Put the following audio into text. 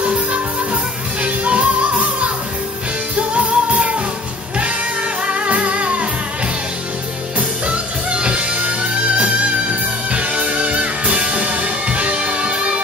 Don't you cry. Don't you cry.